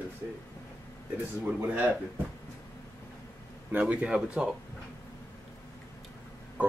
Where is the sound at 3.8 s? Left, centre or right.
Centre.